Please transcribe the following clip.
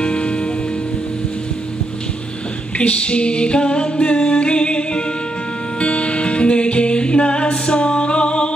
이 시간들이 내게 낯설어.